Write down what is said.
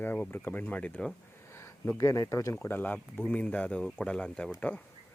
ಒಬ್ಬರು ಕಮೆಂಟ್ ಮಾಡಿದರು, ನುಗ್ಗೆ ನೈಟ್ರೋಜನ್ ಕೊಡಲ್ಲ, ಭೂಮಿಯಿಂದ ಅದು ಕೊಡಲ್ಲ ಅಂತ ಹೇಳ್ಬಿಟ್ಟು.